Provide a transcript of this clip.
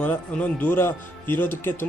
ಒಂದೊಂದು ದೂರ ಇರೋದಕ್ಕೆ ತುಂಬ.